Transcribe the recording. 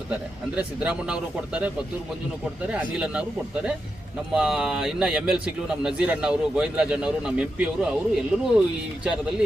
ಕೊಡ್ತಾರೆ. ಅಂದ್ರೆ ಸಿದ್ದರಾಮಣ್ಣ ಅವರು ಕೊಡ್ತಾರೆ, ಕೊತ್ತೂರು ಮಂಜುನು ಕೊಡ್ತಾರೆ, ಅನಿಲ್ ಅಣ್ಣವರು ಕೊಡ್ತಾರೆ. ನಮ್ಮ ಇನ್ನ MLCಗಳು ನಮ್ಮ ನಜೀರ್ ಅಣ್ಣವರು, ಗೋವಿಂದರಾಜ್ ಅಣ್ಣವರು, ನಮ್ಮ MP ಅವರು ಎಲ್ಲರೂ ಈ ವಿಚಾರದಲ್ಲಿ.